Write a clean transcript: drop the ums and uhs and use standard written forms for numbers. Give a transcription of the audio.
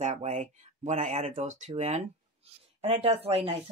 That way when I added those two in. And it does lay nice.